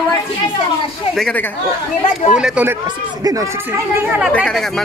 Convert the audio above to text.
Citizen na siya. Teka, teka. Ulit, ulit. Ganon, 16. Hindi halata. Teka, teka.